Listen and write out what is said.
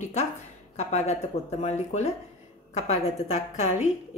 ටිකක්, කපාගත්ත කොත්තමල්ලි කොළ, කපාගත්ත තක්කාලි.